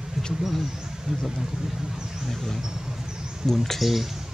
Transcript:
ជប់ហើយខ្ញុំបងក៏វាហើយកន្លែង 4K។